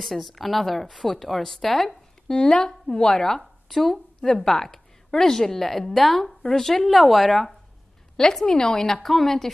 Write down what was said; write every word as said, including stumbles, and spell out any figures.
This is another foot or step. لورا, to the back. رجل لقدام، رجل لورا. Let me know in a comment if.